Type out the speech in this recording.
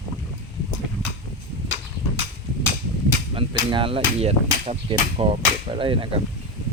มันเป็นงานละเอียดนะครับ เก็บขอบเก็บอะไรนะครับ